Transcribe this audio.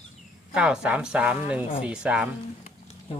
933143